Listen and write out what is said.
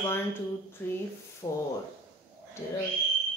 1, 2, 3, 4. There are.